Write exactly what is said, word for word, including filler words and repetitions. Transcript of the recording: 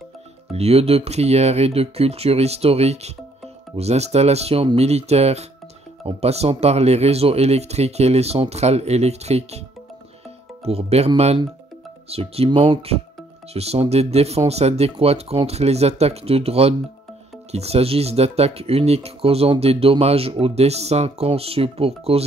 Lieux de prière et de culture historique, aux installations militaires, en passant par les réseaux électriques et les centrales électriques. Pour Berman, ce qui manque, ce sont des défenses adéquates contre les attaques de drones, qu'il s'agisse d'attaques uniques causant des dommages ou d'essaims conçus pour causer.